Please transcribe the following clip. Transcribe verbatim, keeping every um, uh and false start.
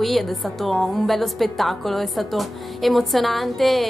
Ed è stato un bello spettacolo, è stato emozionante.